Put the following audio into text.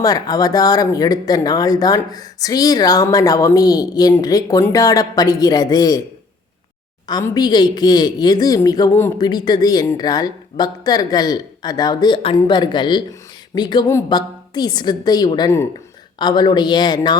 அவதாரம் எடுத்த நாள்தான் ஸ்ரீராம நவமி என்று கொண்டாடப்படுகிறது. அம்பிகைக்கு எது மிகவும் பிடித்தது என்றால் பக்தர்கள், அதாவது அன்பர்கள் மிகவும் பக்தி சிரத்தையுடன் அவளுடைய.